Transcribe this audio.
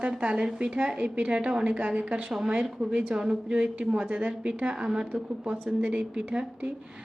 তালের পিঠা। এই পিঠাটা অনেক আগেকার সময়ের খুবই জনপ্রিয় একটি মজাদার পিঠা। আমার তো খুব পছন্দের এই পিঠাটি।